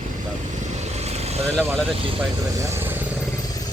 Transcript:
ഉണ്ടാകും. അതെല്ലാം വളരെ ചീപ്പായിട്ട് തന്നെയാണ്.